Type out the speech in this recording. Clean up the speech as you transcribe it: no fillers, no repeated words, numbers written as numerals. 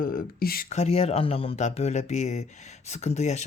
İş, kariyer anlamında böyle bir sıkıntı yaşadınız.